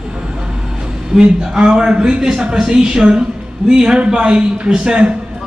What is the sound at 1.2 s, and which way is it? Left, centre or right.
A woman's voice, right.